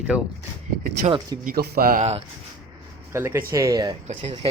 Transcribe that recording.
ครับผมถ้าชอบคลิปนี้ก็ฝาก กดไลค์กดแชร์กดแชร์